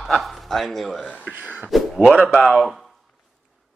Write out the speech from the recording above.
I knew it. What about